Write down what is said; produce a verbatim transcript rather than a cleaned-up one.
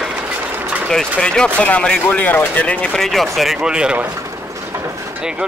То есть придется нам регулировать или не придется регулировать. Регулировать.